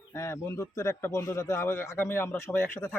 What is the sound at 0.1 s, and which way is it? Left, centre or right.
A man's voice, left.